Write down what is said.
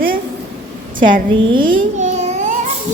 Cherry.